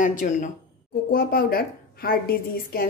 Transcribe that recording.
জন্য। Cocoa powder heart disease,